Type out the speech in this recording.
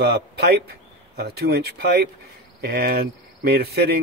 Pipe, a 2-inch pipe, and made a fitting.